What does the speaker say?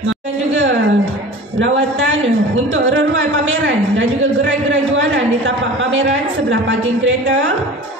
Dan juga lawatan untuk reruai pameran dan juga gerai-gerai jualan di tapak pameran sebelah parking kereta.